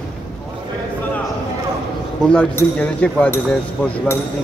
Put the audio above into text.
Bunlar bizim gelecek vadede sporcularımız.